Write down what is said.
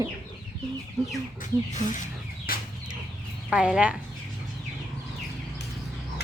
ไปแล้ว